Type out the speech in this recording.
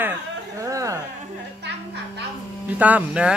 เออ ตั้มค่ะตั้ม พี่ตั้มนะ